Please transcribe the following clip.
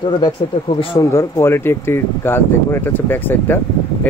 Back সাইডটা খুবই সুন্দর কোয়ালিটি একটি কাজ দেখুন। এটা হচ্ছে ব্যাক সাইডটা।